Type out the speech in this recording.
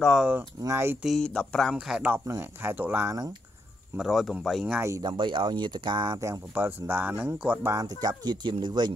ដល់ថ្ងៃទី15ខែ10ហ្នឹងខែតុលាហ្នឹង108ថ្ងៃដើម្បីឲ្យញាតិកាទាំង7សន្តានហ្នឹងគាត់បានទៅចាប់ជាតិជាមនុស្សវិញ។